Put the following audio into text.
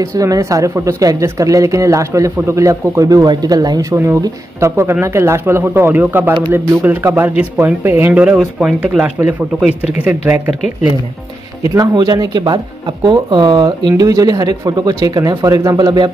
तो मैंने सारे फोटोज़ को एडजस्ट कर लिया, लेकिन लास्ट वाले फोटो के लिए आपको कोई भी vertical line show नहीं होगी। तो आपको करना है कि लास्ट वाला फोटो ऑडियो का बार मतलब ब्लू कलर का बार जिस पॉइंट पे एंड हो रहा है उस पॉइंट तक लास्ट वाले फोटो को इस तरीके से ड्रैग करके ले लेना है। इतना हो जाने के बाद आपको इंडिविजुअली हर एक फोटो को चेक करना है। फॉर एग्जांपल अभी आप